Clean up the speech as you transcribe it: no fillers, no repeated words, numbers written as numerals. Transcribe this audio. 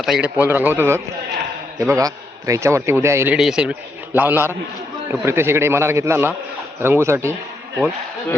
आता इकडे पोल रंगवत होत. हे बघा, तर ह्याच्यावरती उद्या LED असेल लावणार. तो प्रितेश इकडे मनार घेतला ना रंगूसाठी पोल.